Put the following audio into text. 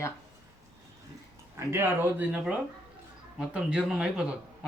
అంటే ఆ రోజు తిన్నప్పుడు మొత్తం జీర్ణం అయిపోతుంది.